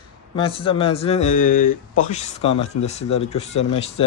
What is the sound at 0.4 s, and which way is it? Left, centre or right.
Speech, centre.